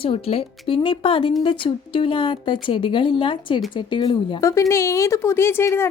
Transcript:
ചോട്ടില്. പിന്നെ ഇപ്പം അതിന്റെ ചുറ്റുമില്ലാത്ത ചെടികളില്ല, ചെടിച്ചട്ടികളുമില്ല. അപ്പൊ പിന്നെ ഏത് പുതിയ ചെടി